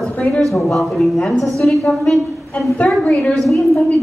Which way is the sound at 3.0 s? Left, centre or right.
Left.